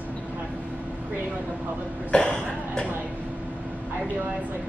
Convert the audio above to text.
Kind of creating like a public persona, and like I realized like.